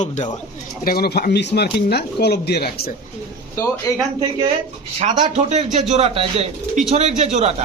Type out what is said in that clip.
দেওয়া, এটা কোনো মিসমার্কিং না, কলপ দিয়ে রাখছে। তো এখান থেকে সাদা ঠোঁটের যে জোড়াটা, যে পিছনের যে জোড়াটা।